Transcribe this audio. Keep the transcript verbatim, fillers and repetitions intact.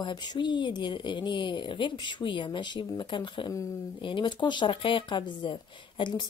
بشوية ديال، يعني غير بشوية، ماشي ما كان يعني ما تكونش رقيقه بزاف. هاد.